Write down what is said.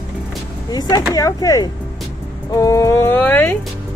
Isso aqui é o quê? Oi!